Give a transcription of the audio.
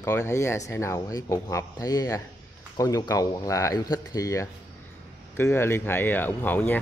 Coi thấy xe nào thấy phù hợp, thấy có nhu cầu hoặc là yêu thích thì cứ liên hệ ủng hộ nha.